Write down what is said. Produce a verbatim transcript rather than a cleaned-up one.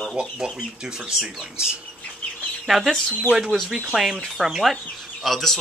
What, what we do for the seedlings. Now this wood was reclaimed from what? Uh, this